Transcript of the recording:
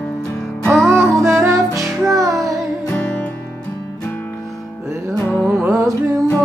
All that I've tried, there must be more.